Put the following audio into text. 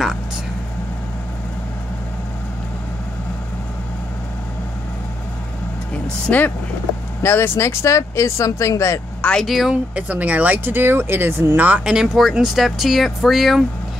Knot. And snip. Now this next step is something that I do. It's something I like to do. It is not an important step for you.